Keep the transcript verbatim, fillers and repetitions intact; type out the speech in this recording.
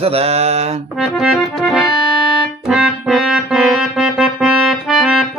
సదా.